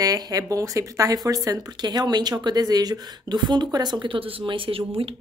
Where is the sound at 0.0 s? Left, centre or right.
Right.